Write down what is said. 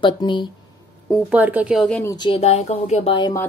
पत्नी। ऊपर का क्या हो गया? नीचे। दाएं का हो गया बाएं।